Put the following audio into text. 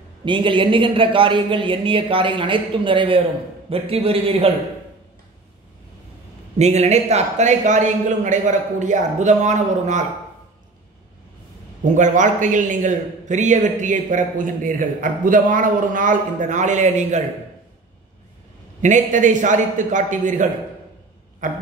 நீங்கள் எண்ணுகின்ற காரியங்கள், எண்ணிய காரியங்கள் அனைத்தும் நிறைவேறும். வெற்றி பெறுவீர்கள். நீங்கள் நினைத்த அத்தனை காரியங்களும் நடைபெறக்கூடிய அற்புதமான ஒரு நாள். உங்கள் வாழ்க்கையில் நீங்கள் பெரிய வெற்றியை பெறப்போகின்றீர்கள். அற்புதமான ஒரு நாள். இந்த நாளிலே நீங்கள் நினைத்ததை சாதித்து காட்டுவீர்கள்.